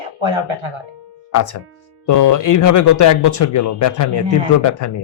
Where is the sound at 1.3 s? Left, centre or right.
Left.